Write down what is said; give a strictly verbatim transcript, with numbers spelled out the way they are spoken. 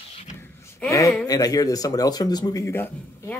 And, and I hear there's someone else from this movie you got? Yeah.